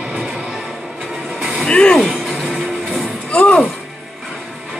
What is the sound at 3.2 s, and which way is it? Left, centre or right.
Speech, left.